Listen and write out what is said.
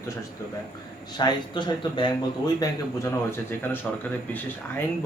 স্বায়ত্তশাসিত ব্যাংক। স্বায়ত্তশাসিত ব্যাংক বলতে ওই ব্যাংকে বোঝানো হয়েছে যেখানে সরকারের বিশেষ আইন।